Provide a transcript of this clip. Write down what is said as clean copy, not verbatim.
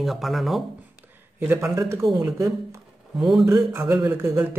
நீங்கள் பண்ணணும். இதை பண்ணுறதுக்கு உங்களுக்கு 3 அகல் விளக்குகள்.